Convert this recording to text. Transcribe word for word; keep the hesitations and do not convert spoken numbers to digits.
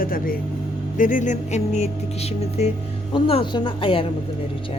Da bir verelim emniyet dikişimizi. Ondan sonra ayarımızı vereceğiz.